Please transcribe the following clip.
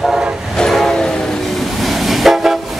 (no speech)